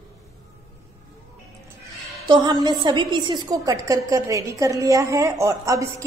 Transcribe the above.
तो हमने सभी पीसेस को कट कर कर रेडी कर लिया है और अब इसकी